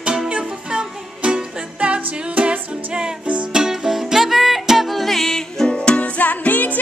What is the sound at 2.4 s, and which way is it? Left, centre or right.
Music, right.